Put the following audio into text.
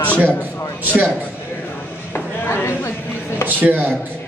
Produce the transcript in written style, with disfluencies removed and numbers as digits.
Check, check, check.